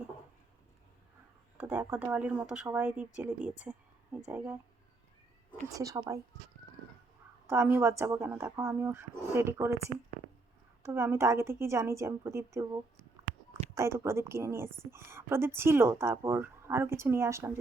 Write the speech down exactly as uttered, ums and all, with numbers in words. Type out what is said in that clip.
তো দেখো দেওয়ালির মতো সবাই দীপ জ্বেলে দিয়েছে এই জায়গায়, দিচ্ছে সবাই। তো আমিও বাদ যাবো কেন, দেখো আমিও রেডি করেছি। তবে আমি তো আগে থেকেই জানি যে আমি প্রদীপ দেবো, তাই তো প্রদীপ কিনে নিয়ে এসেছি। প্রদীপ ছিল, তারপর আরও কিছু নিয়ে আসলাম।